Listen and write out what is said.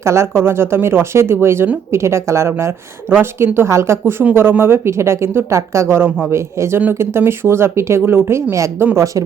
Colour করবো, যত আমি রসে দিব এই জন্য পিঠেটা কালার আপনার রস কিন্তু হালকা কুসুম গরম হবে, পিঠেটা কিন্তু টাটকা গরম হবে। এই জন্য কিন্তু আমি সোজা পিঠেগুলো উঠেই আমি একদম রসের।